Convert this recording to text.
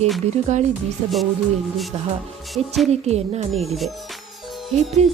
ಬಿರುಗಾಳಿ ಬೀಸಬಹುದು ಎಂದು ಸಹ ಎಚ್ಚರಿಕೆಯನ್ನು ನೀಡಿದೆ. ಏಪ್ರಿಲ್.